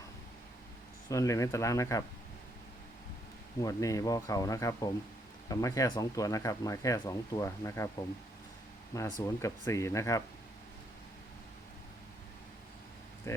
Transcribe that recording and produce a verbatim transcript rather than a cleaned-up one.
ส่วนเลขในตารางนะครับ งวดนี้บ่เขานะครับผมกลับมาแค่ สอง ตัวนะครับ มาแค่ สอง ตัวนะครับผม มาศูนย์กับ สี่ นะครับ